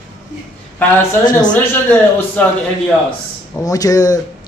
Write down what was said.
پرستار نمونه شده استاد الیاس. ما که.